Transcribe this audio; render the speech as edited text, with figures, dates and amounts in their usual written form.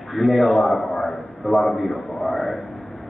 You made a lot of art, a lot of beautiful art.